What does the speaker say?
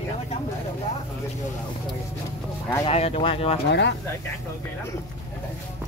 Ra cho qua, cho qua. Rồi đó. Để cản đường kỳ lắm.